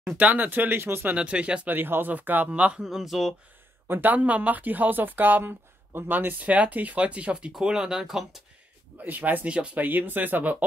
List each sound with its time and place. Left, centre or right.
0.2 s speech: right
1.1 s speech: right
1.7 s speech: right
2.8 s speech: centre
3.8 s speech: right; by 8.4 s centre
8.9 s speech: right